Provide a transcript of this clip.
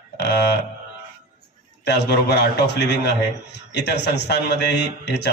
त्याचबरोबर art of living आहे, इतर संस्थांमध्येही हे.